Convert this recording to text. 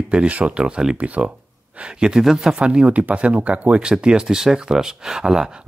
Περισσότερο θα λυπηθώ, γιατί δεν θα φανεί ότι παθαίνω κακό εξαιτίας της έχθρας, αλλά